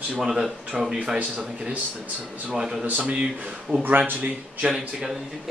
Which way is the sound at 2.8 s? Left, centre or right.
Right.